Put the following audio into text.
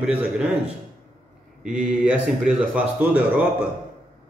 Empresa grande e essa empresa faz toda a Europa.